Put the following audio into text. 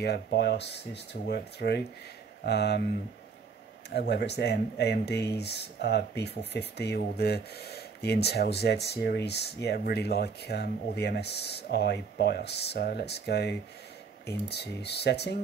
BIOSes to work through, whether it's the AMD's B450 or the Intel Z series. Yeah, really like all the MSI BIOS. So let's go into settings.